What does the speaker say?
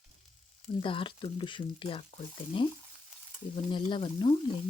ಒಂದು 6 ತುಂಡು ಶುಂಠಿ ಹಾಕ್ಕೊಳ್ತೇನೆ. ಇವನ್ನೆಲ್ಲವನ್ನು.